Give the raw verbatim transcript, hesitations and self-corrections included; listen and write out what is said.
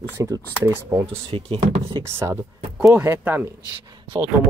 o cinto dos três pontos fique fixado corretamente. Faltou uma